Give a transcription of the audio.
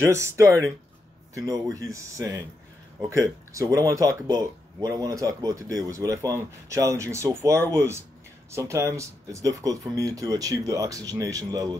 Just starting to know what he's saying. Okay, so what I want to talk about today was what I found challenging so far was sometimes it's difficult for me to achieve the oxygenation level.